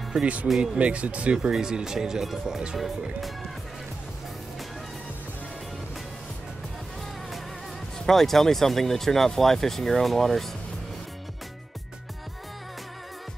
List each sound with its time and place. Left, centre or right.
0.1 s speech: right; by 2.6 s centre
8.1 s speech: centre